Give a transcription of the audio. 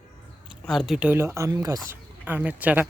আর দুটো হইলো আম গাছ, আমের চারা।